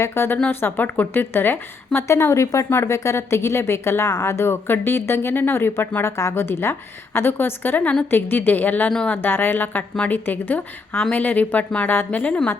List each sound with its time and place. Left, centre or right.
0.0 s a woman's voice: left
2.0 s a woman's voice: left
2.6 s speech: left
6.1 s speech: left
7.8 s a woman's voice: centre
8.1 s a woman's voice: left